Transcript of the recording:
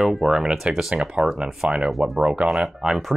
Where I'm going to take this thing apart and then find out what broke on it. I'm pretty